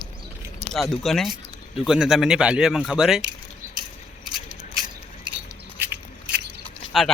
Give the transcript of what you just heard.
તો આ દુકાને તમે નહીં પાલ્યું, મને ખબર હે. આ.